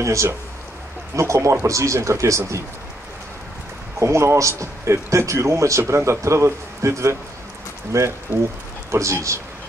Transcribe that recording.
Një gjë. Nuk kom marrë përgjigje në kërkesën time. Komuna është e detyrume që brenda 30 ditëve me u përgjigj.